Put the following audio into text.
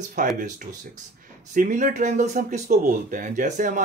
5:6। Similar triangles हम किसको बोलते हैं? जैसे हमारे